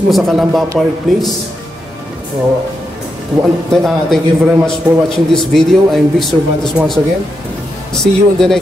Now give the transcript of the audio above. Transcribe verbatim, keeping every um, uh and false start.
Sa Calamba Park Place. So, one, uh, thank you very much for watching this video. I'm Vic Cervantes once again. See you in the next